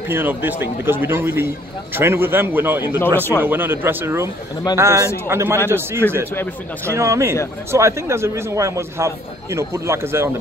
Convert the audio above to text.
Opinion of these things because we don't really train with them. We're not in the dressing room. We're not in the dressing room. And the manager sees it. To everything that's going on. You know what I mean? Yeah. So I think there's a reason why I must have, you know, put Lacazette on the